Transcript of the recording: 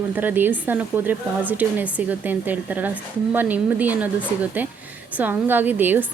ಒಂಥರ ದೇವಸ್ಥಾನಕ್ಕೆ ಹೋದರೆ ಪಾಸಿಟಿವ್ನೆಸ್ ಸಿಗುತ್ತೆ ಅಂತ ಹೇಳ್ತಾರಲ್ಲ, ತುಂಬ ನೆಮ್ಮದಿ ಅನ್ನೋದು ಸಿಗುತ್ತೆ. ಸೊ ಹಂಗಾಗಿ ದೇವಸ್ಥಾನ.